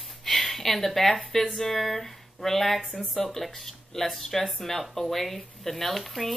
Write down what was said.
And the Bath Fizzer Relax and Soak Let Stress Melt Away Vanilla Cream.